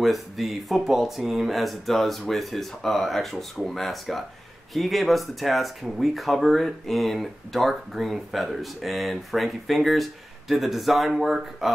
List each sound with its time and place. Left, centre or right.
0.0 s speech: centre